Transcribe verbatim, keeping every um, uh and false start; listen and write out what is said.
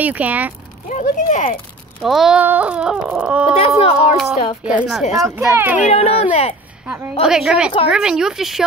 You can't. Yeah, look at that. Oh. But that's not our stuff. Yeah, that's not, that's, Okay. We don't own that. Not very Okay, Griffin, Griffin, you have to show.